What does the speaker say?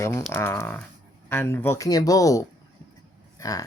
มunblockable